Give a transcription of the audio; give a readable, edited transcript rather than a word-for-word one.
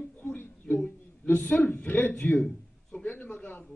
W'ukuri yonyine. Le seul vrai Dieu. So mu yandi magambo.